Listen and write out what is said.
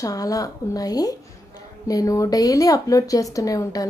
చాలా ఉన్నాయి. నేను డైలీ అప్లోడ్ చేస్తూనే ఉంటాను.